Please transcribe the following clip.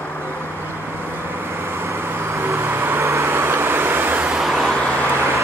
(no speech)